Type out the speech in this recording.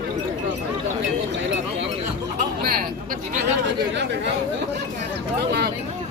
แม่มันสิมีครับ